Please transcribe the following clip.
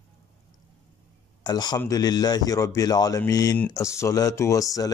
الحمد لله رب العالمين، الصلاة والسلام.